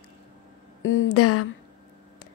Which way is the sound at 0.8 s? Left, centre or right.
Left.